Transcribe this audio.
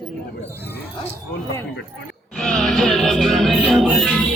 Phone పక్కన పెట్టుకోండి.